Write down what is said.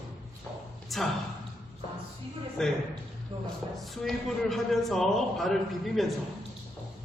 자, 아, swivel에서 네. 들어가요? Swivel을 하면서 발을 비비면서.